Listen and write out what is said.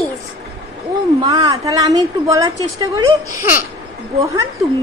ও মা, তাহলে আমি একটু বলার চেষ্টা করি। হ্যাঁ। গোহান তুমি।